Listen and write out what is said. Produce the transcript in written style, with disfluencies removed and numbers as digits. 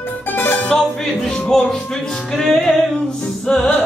Só vi desgosto e descrença.